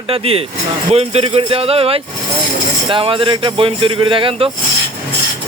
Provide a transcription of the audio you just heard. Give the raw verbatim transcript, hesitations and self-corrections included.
দিয়ে বয়ম তৈরি করে দেওয়া যাবে ভাই? তা আমাদের একটা বয়ম তৈরি করে দেখান তো।